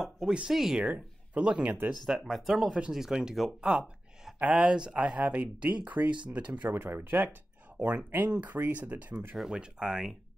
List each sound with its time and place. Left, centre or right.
0.0 s speech: centre
0.8 s speech: right
2.0 s speech: centre
4.4 s speech: right
6.7 s speech: right
7.7 s a sound: right
8.1 s speech: right
9.1 s speech: right
9.5 s speech: centre